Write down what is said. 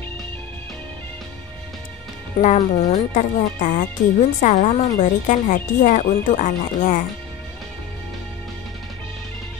Namun ternyata Gihun salah memberikan hadiah untuk anaknya.